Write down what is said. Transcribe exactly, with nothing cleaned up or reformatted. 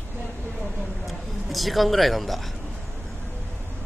いちじかんぐらいなんだ。